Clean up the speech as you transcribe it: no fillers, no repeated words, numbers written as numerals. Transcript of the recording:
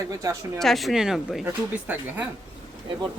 থাকবে 499। 499। এটা two piece থাকবে, হ্যাঁ। এরপর।